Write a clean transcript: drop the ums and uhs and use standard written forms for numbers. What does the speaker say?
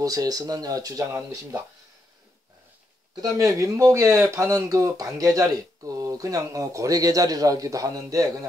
서에서는 주장하는 것입니다. 그 다음에 윗목에 파는 그 반개자리, 그냥 고래개자리라기도 하는데 그냥.